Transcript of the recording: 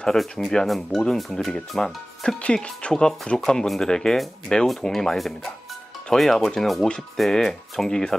준비하는 모든 분들이겠지만 특히 기초가 부족한 분들에게 매우 도움이 많이 됩니다. 저희 아버지는 50대에 전기기사를